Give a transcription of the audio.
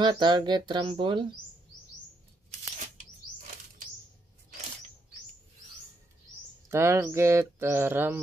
Target Rumble. Target Rumble.